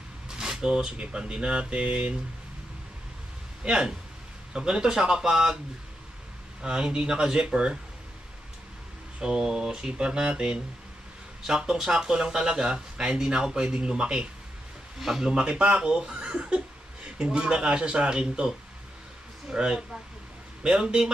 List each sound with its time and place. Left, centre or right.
0.3 s a sound: centre
1.0 s speech: right
3.6 s speech: right
6.6 s speech: right
9.2 s speech: centre
15.0 s speech: centre
15.3 s speech: right
19.5 s speech: right